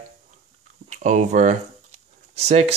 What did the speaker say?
over 6.